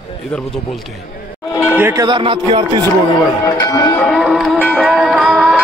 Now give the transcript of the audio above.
इधर वो तो बोलते हैं। ये केदारनाथ की आरती शुरू हो गई भाई।